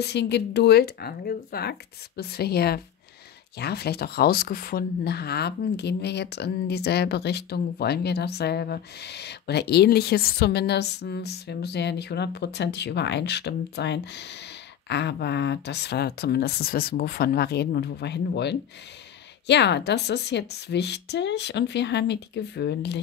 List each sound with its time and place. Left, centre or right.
0.0 s speech: left